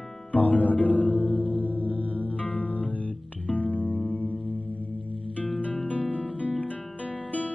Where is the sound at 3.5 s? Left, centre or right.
Left.